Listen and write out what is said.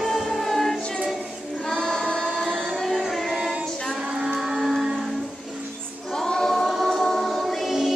Virgin, Mother and Child. Holy.